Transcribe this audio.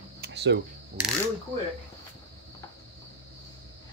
So really quick,